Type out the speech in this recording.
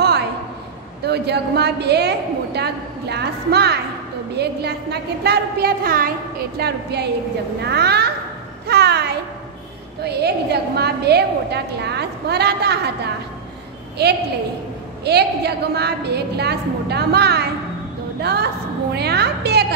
હોય તો જગમાં બે મોટા ગ્લાસ my, તો બે ગ્લાસના કેટલા રૂપિયા થાય? એટલા રૂપિયા એક જગના થાય. તો એક જગમાં બે મોટા ગ્લાસ ભરાતા હતા, એટલે એક જગમાં બે ગ્લાસ મોટા માય તો 10 ગુણ્યા 2.